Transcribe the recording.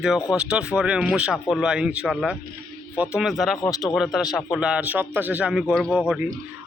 কষ্টর পরে মোর সাফল্য হয় ইনশাল্লাহ। প্রথমে যারা কষ্ট করে তারা সাফল্য। আর সপ্তাহ শেষে আমি গর্ব করি।